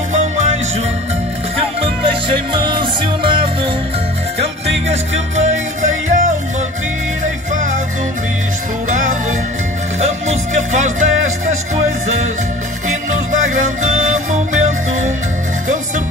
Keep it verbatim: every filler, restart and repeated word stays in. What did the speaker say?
Um anjo que me deixa emocionado, cantigas que vêm da alma, virem fado misturado. A música faz destas coisas e nos dá grande momento. Com certeza.